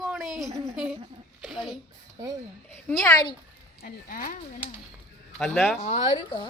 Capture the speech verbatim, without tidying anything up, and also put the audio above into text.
ഞാൻ. അല്ല. ആര്?